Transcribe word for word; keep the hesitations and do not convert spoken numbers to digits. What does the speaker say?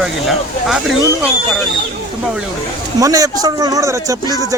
ಪರವಾಗಿಲ್ಲ, ಆದ್ರೆ ಇವನು ಪರವಾಗಿಲ್ಲ, ತುಂಬಾ ಒಳ್ಳೆ ಹುಡುಗ. ಮೊನ್ನೆ ಎಪಿಸೋಡ್ಗಳು ನೋಡಿದ್ರೆ ಚಪ್ಪಲಿದು.